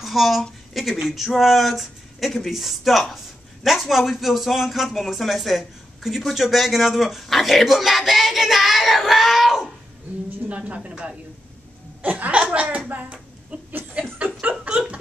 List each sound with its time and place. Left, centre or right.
0.0 s a sound: centre
1.0 s speech: centre
10.5 s a woman's voice: right
12.7 s hands: right
14.0 s chuckle: right